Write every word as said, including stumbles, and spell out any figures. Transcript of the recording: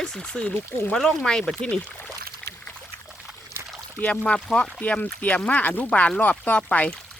สิซื้อลูกกุ้งมาลงใหม่บัดที่นี่ เตรียมมาเพาะเตรียมเตรียมมาอนุบาลรอบต่อไป